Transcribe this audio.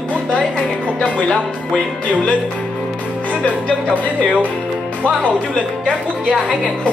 Quốc tế 2015 Nguyễn Kiều Linh. Xin được trân trọng giới thiệu Hoa hậu du lịch các quốc gia.